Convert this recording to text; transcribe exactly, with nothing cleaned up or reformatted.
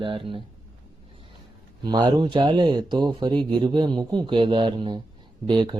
કેદારને. મારું ચાલે તો ફરી ગીરવે મૂકું કેદારને. બે.